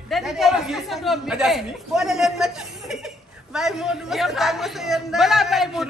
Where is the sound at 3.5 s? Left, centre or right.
Centre.